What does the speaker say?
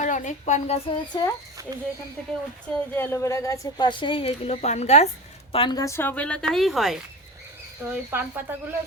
আর অনেক পান গাছ হয়েছে, এই যে এখান থেকে উঠছে, এই যে অ্যালোভেরা গাছের পাশেই এগুলো পান গাছ। পান গাছ সব এলাকায় হয়। তো এই পান পাতাগুলো।